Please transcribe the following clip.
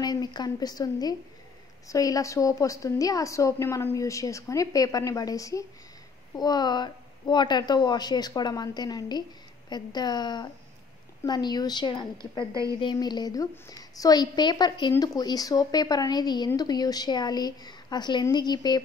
అనేది మీకు కనిపిస్తుంది. సో ఇలా సోప్ వస్తుంది. ఆ సోప్ని మనం యూజ్ చేసుకొని పేపర్ని పడేసి వాటర్తో వాష్ చేసుకోవడం అంతేనండి. పెద్ద దాన్ని యూజ్ చేయడానికి పెద్ద ఇదేమీ లేదు. సో ఈ పేపర్ ఎందుకు, ఈ సోప్ పేపర్ అనేది ఎందుకు యూజ్ చేయాలి, అసలు ఎందుకు ఈ పేపర్